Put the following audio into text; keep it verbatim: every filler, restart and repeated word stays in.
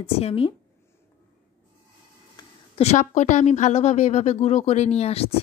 আমি। তো সব কয়টা আমি ভালোভাবে এভাবে গুঁড়ো করে নিয়ে আসছি।